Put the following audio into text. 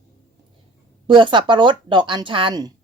เปลือกสับปะรด ดอกอัญชัน